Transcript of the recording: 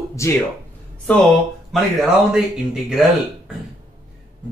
0. So మనకి ఎలా ఉంది? ఇంటిగ్రల్.